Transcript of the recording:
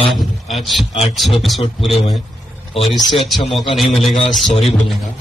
आज 800 एपिसोड पूरे हुए हैं और इससे अच्छा मौका नहीं मिलेगा सॉरी बोलने का।